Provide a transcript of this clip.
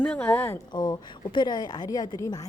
유명한 오페라의 아리아들이 많이.